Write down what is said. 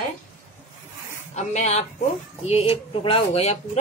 अब मैं आपको ये एक टुकड़ा हो गया पूरा।